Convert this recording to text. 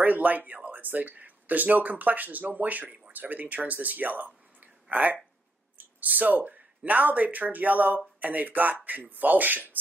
Very light yellow. It's like there's no complexion, there's no moisture anymore. So everything turns this yellow, all right? So now they've turned yellow and they've got convulsions.